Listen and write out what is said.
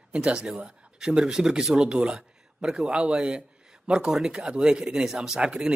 Intaas le waa shimbir shimbirkiisu la duulaa. Marka waxaa waaye, marka hore ninka aad wadaag ka dhiganaysa ama saaxiib ka dhiganaysa.